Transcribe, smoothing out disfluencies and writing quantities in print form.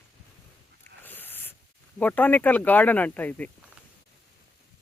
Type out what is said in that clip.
Botanical garden అంట ఇది.